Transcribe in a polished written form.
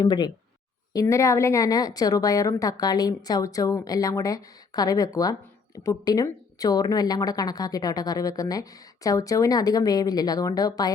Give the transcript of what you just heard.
ഇന്ന് രാവിലെ ഞാൻ ചെറുപയറും തക്കാളിയും ചൗച്ചവും എല്ലാം കൂടെ കറി വെക്കുക. പുട്ടിനും ചോറിനും എല്ലാം കൂടെ കണക്കാക്കിയിട്ടാണ് കേട്ടോ കറി വെക്കുന്നത്. ചൗച്ചവിന് അധികം വേവില്ലല്ലോ, അതുകൊണ്ട് പയർ.